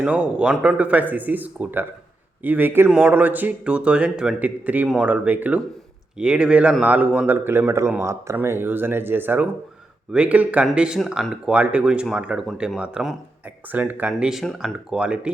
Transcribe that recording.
125 cc scooter. ఈ vehicle model వచ్చి 2023 model vehicle. 7400 కిలోమీటర్లు మాత్రమే యూజ్ అనేది చేశారు. Vehicle condition and quality గురించి మాట్లాడుకుంటే మాత్రం excellent condition and quality.